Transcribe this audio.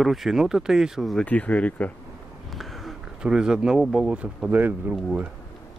Ручей. Ну вот это и есть вот эта тихая река, которая из одного болота впадает в другое.